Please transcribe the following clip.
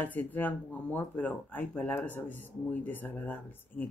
Se entregan con amor, pero hay palabras a veces muy desagradables. En el